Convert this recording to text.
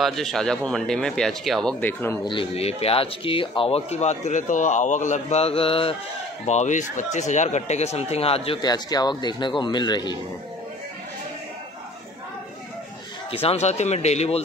आज शाजापुर मंडी में प्याज की आवक देखने को मिली हुई है। प्याज की आवक की बात करें तो आवक लगभग 22-25 हज़ार कट्टे के समथिंग आज जो प्याज की आवक देखने को मिल रही है। किसान साथी, मैं डेली बोलता।